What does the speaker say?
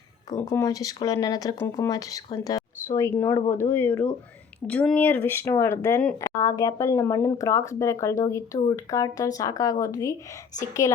ಕುಂಕುಮ ಹಚ್ಚಿಸ್ಕೊಳ್ಳೋರು ನನ್ನ ಹತ್ರ ಕುಂಕುಮ ಹಚ್ಚಿಸ್ಕೊಂತ. ಸೊ ಈಗ ನೋಡ್ಬೋದು, ಇವರು ಜೂನಿಯರ್ ವಿಷ್ಣುವರ್ಧನ್. ಆ ಗ್ಯಾಪಲ್ಲಿ ನಮ್ಮ ಅಣ್ಣನ ಕ್ರಾಕ್ಸ್ ಬೇರೆ ಕಳೆದೋಗಿತ್ತು. ಹುಡ್ಕಾಡ್ತಾ ಸಾಕಾಗೋದ್ವಿ, ಸಿಕ್ಕಿಲ್ಲ.